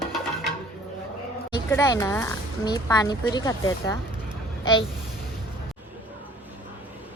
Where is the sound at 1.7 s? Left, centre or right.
Centre.